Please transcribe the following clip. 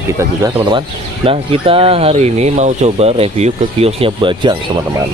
Kita juga teman-teman. Nah, kita hari ini mau coba review ke kiosnya Bajang teman-teman.